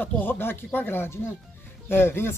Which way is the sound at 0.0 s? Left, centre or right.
Left.